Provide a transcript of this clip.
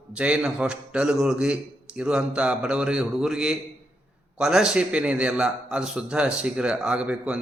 ಜೈನ್ ಹಾಸ್ಟೆಲ್ಗಳಿಗೆ ಇರುವಂಥ ಬಡವರಿಗೆ, ಹುಡುಗರಿಗೆ ಸ್ಕಾಲರ್ಶಿಪ್ ಏನಿದೆಯಲ್ಲ, ಅದು ಶುದ್ಧ ಶೀಘ್ರ ಆಗಬೇಕು.